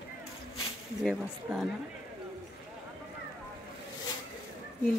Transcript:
ದೇವಸ್ಥಾನ. ಇಲ್ಲಿ.